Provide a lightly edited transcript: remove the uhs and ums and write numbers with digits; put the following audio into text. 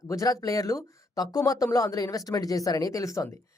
గుజరాత్ ప్లేయర్లు తక్కువ మొత్తంలో అందులో ఇన్వెస్ట్మెంట్ చేశారని తెలుస్తోంది.